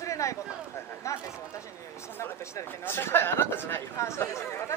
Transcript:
れないこと。なんです、私にそんなことしたらいけない。私はあなたじゃないよ。あ、そうですね。私。